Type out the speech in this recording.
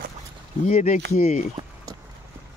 ये देखिए।